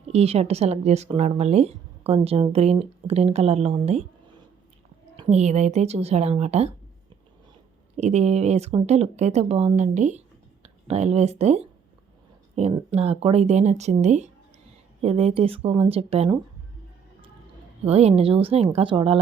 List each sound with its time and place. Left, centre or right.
0.0 s speech: right
5.1 s speech: right
7.9 s speech: right
17.8 s speech: right